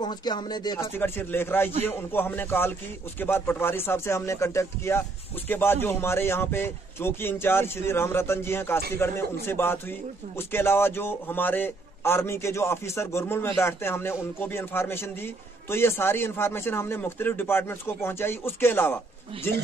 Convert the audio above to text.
पहुंच के हमने देखा कास्तीगढ़ श्री लेखराज जी हैं, उनको हमने कॉल की। उसके बाद पटवारी साहब से हमने कांटेक्ट किया। उसके बाद जो हमारे यहाँ पे चौकी इंचार्ज श्री राम रतन जी हैं कास्तीगढ़ में, उनसे बात हुई। उसके अलावा जो हमारे आर्मी के जो ऑफिसर गुरमुल में बैठते हैं, हमने उनको भी इंफॉर्मेशन दी। तो ये सारी इंफॉर्मेशन हमने मुख्तलिफ डिपार्टमेंट्स को पहुंचाई। उसके अलावा जिन